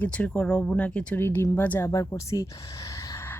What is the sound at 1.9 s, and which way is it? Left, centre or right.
Speech, left.